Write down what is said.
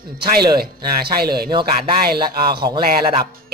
ใช่เลยนะใช่เลย มีโอกาสได้ของ rare ระดับ